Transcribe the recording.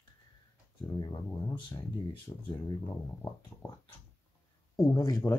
0,216 diviso 0,144. 1,5.